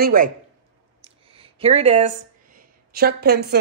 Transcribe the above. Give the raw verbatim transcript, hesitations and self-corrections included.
Anyway, here it is. Chuck Pinson.